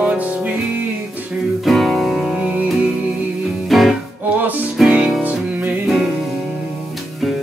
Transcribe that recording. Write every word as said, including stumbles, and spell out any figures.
Speak to me. Oh, speak to me.